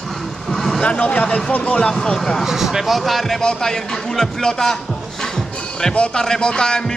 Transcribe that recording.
La novia del foco, la foca. Rebota, rebota y en tu culo explota. Rebota, rebota en mi